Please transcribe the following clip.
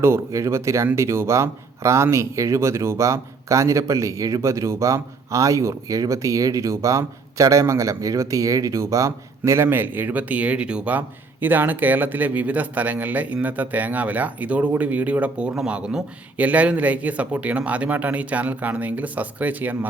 അടൂർ 72 രൂപ, റാന്നി 70 രൂപ, കാഞ്ഞിരപ്പള്ളി 70 രൂപ, ആയൂർ 77 രൂപ, ചടയമംഗലം 77 രൂപ, നിലമേൽ 77 രൂപ. ഇതാണ് കേരളത്തിലെ വിവിധ സ്ഥലങ്ങളിലെ ഇന്നത്തെ തേങ്ങാവില. ഇതോടുകൂടി വീഡിയോ ഇവിടെ പൂർണ്ണമാകുന്നു. എല്ലാവരും ലൈക്ക് സപ്പോർട്ട് ചെയ്യണം. ആദ്യമായിട്ടാണ് ഈ ചാനൽ കാണുന്നതെങ്കിൽ സബ്സ്ക്രൈബ് ചെയ്യാൻ.